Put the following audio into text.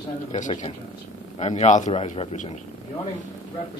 Yes, I can. I'm the authorized representative. The only representative.